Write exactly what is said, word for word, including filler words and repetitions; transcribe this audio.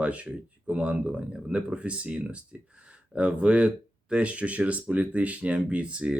Командування в непрофесійності, е, в те, що через політичні амбіції.